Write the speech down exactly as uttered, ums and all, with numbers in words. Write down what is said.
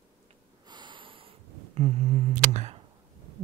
Mm.